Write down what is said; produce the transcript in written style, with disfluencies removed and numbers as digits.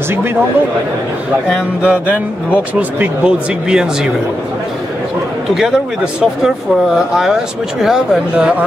Zigbee dongle, and then the box will speak both Zigbee and Z-Wave. So together with the software for iOS, which we have, and